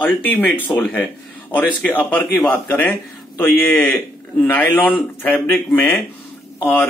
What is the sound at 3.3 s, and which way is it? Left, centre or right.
A man's voice, left.